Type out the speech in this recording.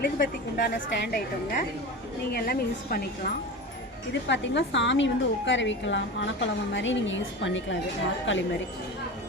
மெழுகுபத்திக்கு உண்டான ஸ்டாண்ட் ஐட்டங்க. நீங்கள் எல்லாமே யூஸ் பண்ணிக்கலாம். இது பார்த்தீங்கன்னா சாமி வந்து உட்கார வைக்கலாம், மணக்குழம்பு மாதிரி நீங்கள் யூஸ் பண்ணிக்கலாம். இது நாற்காலி மாதிரி.